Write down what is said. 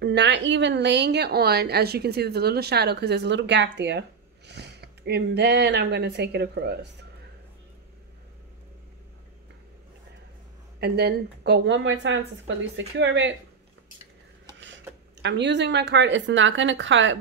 Not even laying it on. As you can see, there's a little shadow because there's a little gap there. And then I'm going to take it across. And then go one more time to fully secure it. I'm using my card. It's not going to cut,